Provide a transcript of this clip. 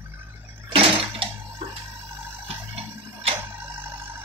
(no speech)